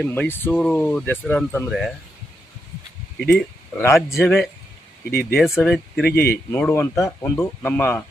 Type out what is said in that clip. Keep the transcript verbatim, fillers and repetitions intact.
ಮೈಸೂರು ದಸರಾ ಅಂತಂದರೆ ಇಡೀ ರಾಜ್ಯವೇ, ಇಡೀ ದೇಶವೇ ತಿರುಗಿ ನೋಡುವಂಥ ಒಂದು ನಮ್ಮ.